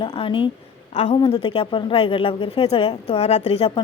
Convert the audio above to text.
आणि आहो म्हणत होतं की आपण रायगडला वगैरे फिरायला जाऊया. तो रात्रीच्या आपण.